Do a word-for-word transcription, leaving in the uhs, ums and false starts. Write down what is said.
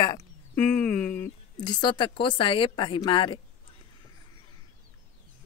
Mm, disota cosa epa himare.